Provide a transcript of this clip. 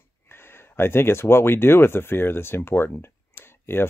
I think it's what we do with the fear that's important. If